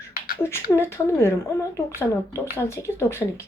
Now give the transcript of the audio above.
Üçünü de tanımıyorum ama 96, 98, 92.